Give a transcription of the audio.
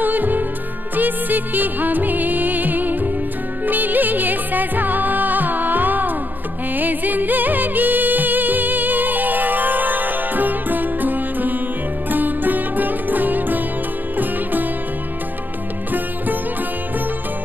जिसकी हमें मिली ये सजा है जिंदगी।